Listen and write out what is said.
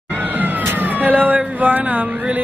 Hello everyone, I'm really